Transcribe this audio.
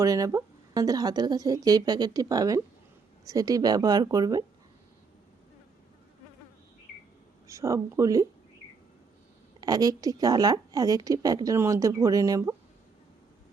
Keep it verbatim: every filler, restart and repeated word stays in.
ভরে নেব। আপনাদের হাতের কাছে যেই প্যাকেটটি পাবেন সেটি ব্যবহার করবেন। সবগুলি এক একটি কালার এক একটি প্যাকেটের মধ্যে ভরে নেব।